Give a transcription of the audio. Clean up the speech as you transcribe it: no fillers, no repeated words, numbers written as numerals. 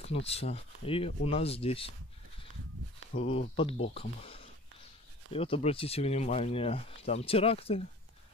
И у нас здесь под боком. И вот обратите внимание, там теракты.